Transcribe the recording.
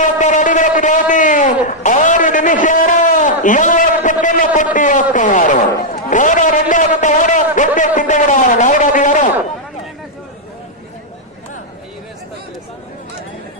100 అడుగుల దూరాన్ని 6 నిమిషాల 50 సెకండ్లు పూర్తి చేస్తున్నారు. రెండవ వారు గొట్టె కింద కూడా నాగరాజు గారు.